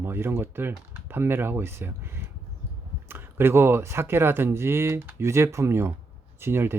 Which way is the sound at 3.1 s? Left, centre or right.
Right.